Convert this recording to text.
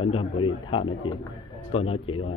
Nrog Birdie tham no ces tuaj no ces.